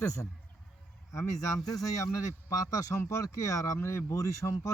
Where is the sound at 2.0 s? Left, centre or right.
Left.